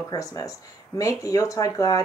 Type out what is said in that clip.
Christmas. Make the Yuletide glad.